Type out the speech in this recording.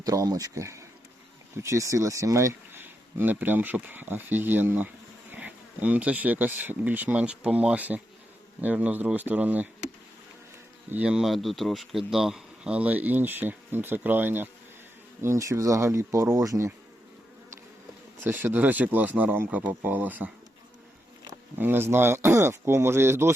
Рамочки. Тут ще й сила сімей не прям щоб офігенно. Ну, це ще якась більш-менш по масі. Наверно, з другої сторони є меду трошки, да. Але інші, ну, це крайня. Інші взагалі порожні. Це ще, до речі, класна рамка попалася. Не знаю, в кого може є досвід.